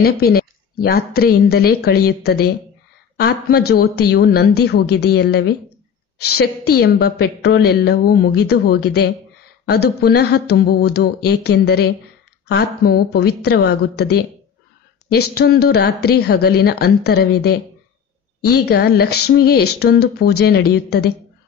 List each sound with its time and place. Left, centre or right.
0.0 s a woman's voice: left
6.7 s a woman's voice: left